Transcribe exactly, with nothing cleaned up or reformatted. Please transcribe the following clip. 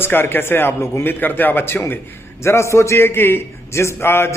नमस्कार, कैसे हैं आप लोग? उम्मीद करते हैं आप अच्छे होंगे। जरा सोचिए कि जिस।